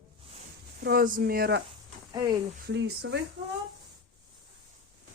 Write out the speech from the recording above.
Розмір L флісовий халат.